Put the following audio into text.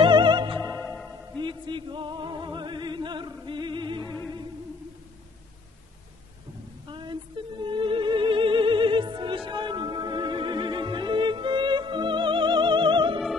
Die Zigeunerin. Einst ließ sich ein Jüngling die Hand.